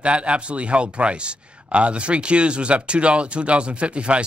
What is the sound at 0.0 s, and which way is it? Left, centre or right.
A man's voice, right.